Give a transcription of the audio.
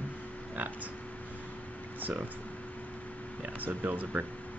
At. So yeah, so it builds a brick.